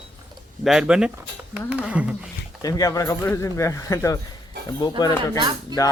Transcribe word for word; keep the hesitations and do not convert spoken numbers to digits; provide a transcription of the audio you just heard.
દાળ બને, કેમ કે આપણે ખબર છે ને, તો બપોરે તો કઈ.